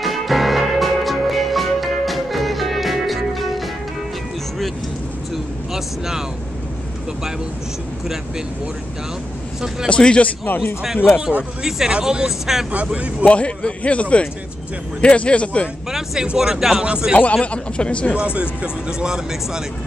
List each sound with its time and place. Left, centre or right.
0.0 s music: centre
5.3 s vehicle: centre
9.8 s a man's voice: left
10.4 s a man's voice: left
11.6 s speech: centre
12.7 s speech: right
13.2 s a man's voice: left
15.9 s speech: centre
17.2 s a man's voice: left
18.1 s speech: right